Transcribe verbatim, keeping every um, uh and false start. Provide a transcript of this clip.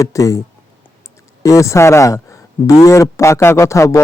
এতে। এছাড়া বিয়ের পাকা কথা।